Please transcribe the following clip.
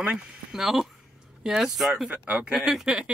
Filming? No. Yes. Start. Okay. Okay.